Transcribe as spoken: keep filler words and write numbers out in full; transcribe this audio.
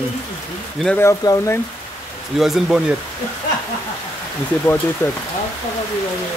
You never have Cloud nine? You wasn't born yet. You say party fête.